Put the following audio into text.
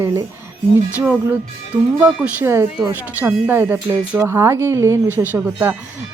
ಹೇಳಿ. ನಿಜವಾಗ್ಲೂ ತುಂಬ ಖುಷಿ ಆಯಿತು, ಅಷ್ಟು ಚೆಂದ ಇದೆ ಪ್ಲೇಸು. ಹಾಗೆ ಇಲ್ಲಿ ಏನು ವಿಶೇಷ ಗೊತ್ತಾ?